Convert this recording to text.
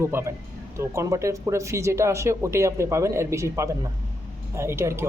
পাবেন। তো কনভার্টের করে ফি যেটা আসে ওটাই আপনি পাবেন, এর বেশি পাবেন না। এটা আর কি।